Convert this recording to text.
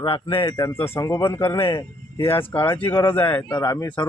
राखणे, त्यांचं संगोपन करणे ही आज काळाची गरज आहे. तर आम्ही सर्व.